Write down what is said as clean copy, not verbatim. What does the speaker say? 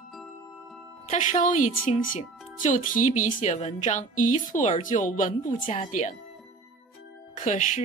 他稍一清醒，就提笔写文章，一蹴而就，文不加点。可是。